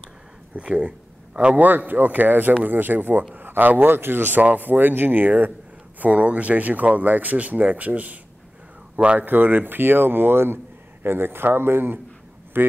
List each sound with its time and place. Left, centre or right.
0.6 s speech: right
1.6 s a man's voice: right
9.2 s a man's voice: right